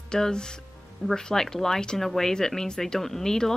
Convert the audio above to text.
does reflect light in a way that means they don't need a lot